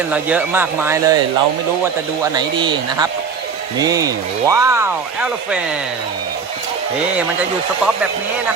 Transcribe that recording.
เราเยอะมากมายเลย เราไม่รู้ว่าจะดูอันไหนดีนะครับ นี่ ว้าว elephant นี่มันจะหยุด stop แบบนี้นะ